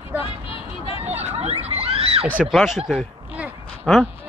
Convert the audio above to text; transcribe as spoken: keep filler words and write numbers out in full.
Da. E se plašite vi? Ne. A?